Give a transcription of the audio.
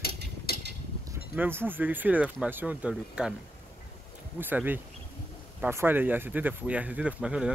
Mais vous vérifiez les informations dans le calme. Vous savez, parfois il y a certaines informations, les gens.